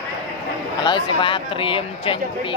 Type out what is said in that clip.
ឥឡូវសេវាត្រៀមចេញពី